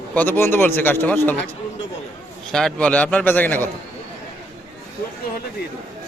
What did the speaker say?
কত পর্যন্ত বলছে কাস্টমার? সর্বোচ্চ 60 বলে। আপনার বেচা কিনা কত?